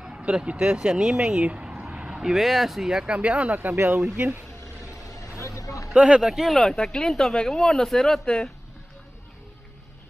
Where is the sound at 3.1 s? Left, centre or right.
Centre.